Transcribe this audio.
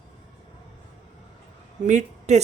मीठ.